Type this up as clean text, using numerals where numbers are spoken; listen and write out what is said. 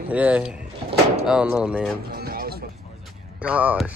Yeah, I don't know, man. Gosh.